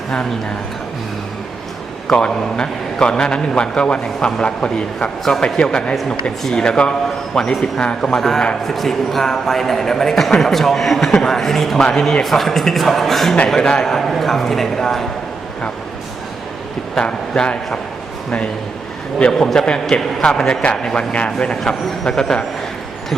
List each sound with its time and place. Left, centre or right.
2.1 s a man's voice: centre
12.2 s a man's voice: centre
13.6 s a man's voice: centre
13.9 s a man's voice: centre
16.9 s a man's voice: centre
19.3 s a man's voice: centre